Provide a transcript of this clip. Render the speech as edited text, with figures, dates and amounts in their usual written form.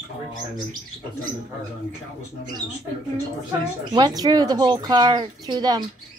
I've done countless numbers of spirit photography sessions. Went through the whole car, through them.